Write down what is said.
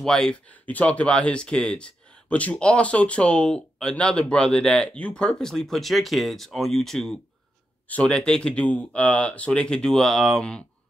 Wife. You talked about his kids. But you also told another brother that you purposely put your kids on YouTube so that they could do a.